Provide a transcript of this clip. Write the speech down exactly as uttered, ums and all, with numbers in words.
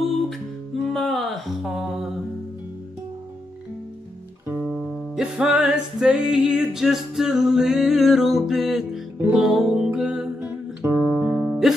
My heart. If I stay here just a little bit longer. If